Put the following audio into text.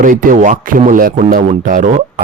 ఎవరైతే వాక్యము లేకుండా ఉంటారో.